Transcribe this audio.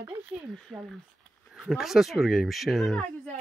De şeymiş yalnız. Kısa süpürgeymiş. Ne kadar güzel.